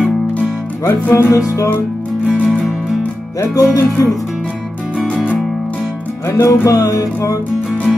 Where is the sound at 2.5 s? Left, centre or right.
Left.